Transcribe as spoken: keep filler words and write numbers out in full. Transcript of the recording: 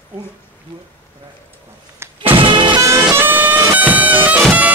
Uno, due, tre, quattro.